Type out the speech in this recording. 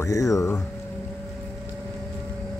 Here.